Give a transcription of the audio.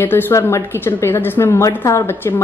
तो इस बार mud kitchen play था जिसमें मड था और बच्चे।